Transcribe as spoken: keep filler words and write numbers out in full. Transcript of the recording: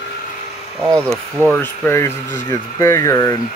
All the floor space, it just gets bigger and